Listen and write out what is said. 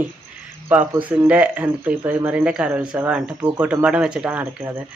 പാപ്പൂസിന്റെ pre പ്രൈമറിന്റെ കലോത്സവമാണ് കേട്ടോ. പൂക്കോട്ടുംപാടം വെച്ചിട്ടാണ് നടക്കുന്നത്.